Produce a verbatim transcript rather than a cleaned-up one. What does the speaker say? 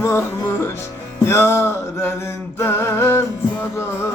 Varmış yar elinden zarar.